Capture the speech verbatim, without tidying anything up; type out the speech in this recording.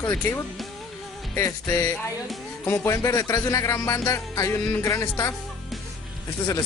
De Cable. Este, como pueden ver, detrás de una gran banda hay un gran staff. Este es el